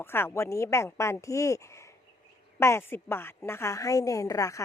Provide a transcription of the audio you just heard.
ค่ะ วันนี้แบ่งปันที่ 80 บาทนะคะ ให้ในราคา